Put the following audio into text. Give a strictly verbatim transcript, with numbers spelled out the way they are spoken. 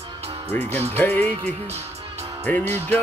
We can take it if you just.